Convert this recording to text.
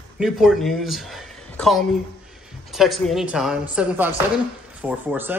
Newport News. Call me, text me anytime, 757-447.